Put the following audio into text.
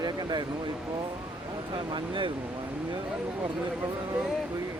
മഴയൊക്കെ ഉണ്ടായിരുന്നു. ഇപ്പോൾ മഞ്ഞായിരുന്നു. മഞ്ഞ് ഒന്ന് കുറഞ്ഞപ്പോൾ.